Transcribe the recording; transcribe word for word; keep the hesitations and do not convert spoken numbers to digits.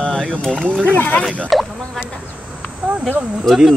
아, 이거 못 먹는 컴파레가. 도망간다. 어, 내가 못 어디?